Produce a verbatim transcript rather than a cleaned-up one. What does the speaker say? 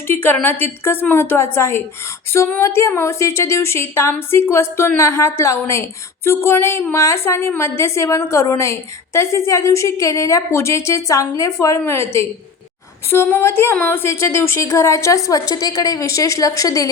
करणं तितकंच महत्त्वाचं आहे. सोमवती अमावस्येच्या दिवशी तामसिक वस्तूंना हात लावू नये, चुकूनही मांस आणि मद्यसेवन करू नये. तसेच या दिवशी केलेल्या पूजेचे चांगले फळ मिळते. सोमवती अमावस्येच्या दिवशी घराच्या स्वच्छतेकडे विशेष लक्ष दिले.